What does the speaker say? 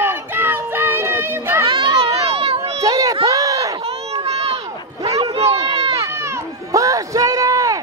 Jaden, push! Push, Jaden!